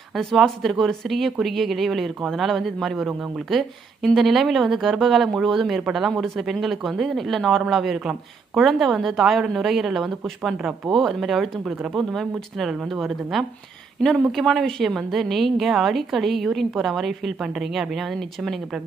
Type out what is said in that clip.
அந்த சுவாசத்திற்கு ஒரு சிறிய குறுகிய இடைவெளி இருக்கும். அதனால் வந்து இது மாதிரி வருங்க உங்களுக்கு. இந்த நிலைமையில வந்து கர்ப்பகாலம் முழுவதும் ஏற்படலாம். ஒரு சில பெண்களுக்கு வந்து இல்லை நார்மலாகவே இருக்கலாம். குழந்தை வந்து தாயோட நுரையீரலை வந்து புஷ் பண்ணுறப்போ, அது மாதிரி அழுத்தம் கொடுக்குறப்போ இந்த மாதிரி மூச்சு திணறல் வந்து வருதுங்க. இன்னொரு முக்கியமான விஷயம் வந்து நீங்கள் அடிக்கடி யூரின் போகிற மாதிரி ஃபீல் பண்ணுறீங்க அப்படின்னா வந்து நிச்சயமாக நீங்கள்